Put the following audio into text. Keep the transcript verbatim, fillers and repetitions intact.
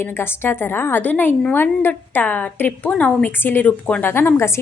ಗಸ್ಟ ಥರ. ಅದನ್ನು ಇನ್ನೊಂದು ಟ ಟ್ರಿಪ್ಪು ನಾವು ಮಿಕ್ಸಿಲಿ ರುಬ್ಕೊಂಡಾಗ ನಮ್ಗೆ ಹಸಿ.